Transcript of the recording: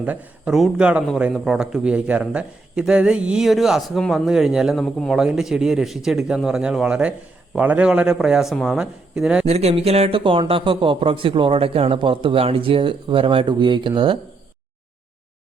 Root guard എന്ന് പറയുന്ന product ഉപയോഗിക്കാറുണ്ട്. അതായത് ഈ ഒരു അസുഖം വന്നു കഴിഞ്ഞാൽ നമുക്ക് മുളകിന്റെ ചെടിയെ രക്ഷിച്ചെടുക്കുക എന്ന് പറഞ്ഞാൽ വളരെ വളരെ വളരെ പ്രയാസമാണ്. ഇതിന് കെമിക്കലായിട്ട് കോണ്ടാഫോ കോപ്രോക്സി ക്ലോറൈഡൊക്കെയാണ് പുറത്ത് വാണിജ്യപരമായിട്ട് ഉപയോഗിക്കുന്നത്.